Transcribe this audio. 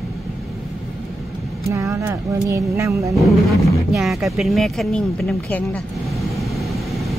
หนาวแล้ว วันนี้น้ำอันหญ้าก็เป็นแม่คะนิ่งเป็นน้ำแข็งละ